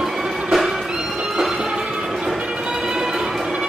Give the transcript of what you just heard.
(no speech)